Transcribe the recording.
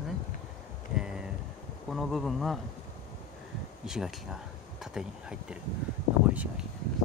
ね。この部分が石垣が縦に入ってる上り石垣になります。